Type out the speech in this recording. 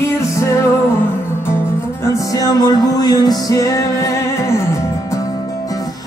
Dirselo, danziamo al buio insieme.